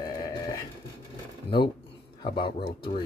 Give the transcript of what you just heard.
Nope. How about row 3?